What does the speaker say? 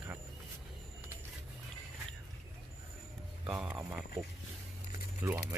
ครับ ก็เอามาปลูก รวมไว้